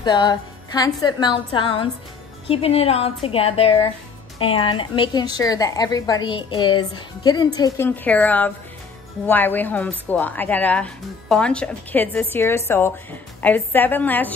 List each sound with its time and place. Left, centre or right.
0.0 s a woman's voice: centre